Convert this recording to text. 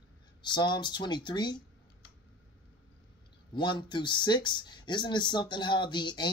Psalms 23, 1 through 6. Isn't it something how the